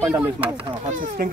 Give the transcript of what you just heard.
पंडाल इसमें, हाँ, हाँ।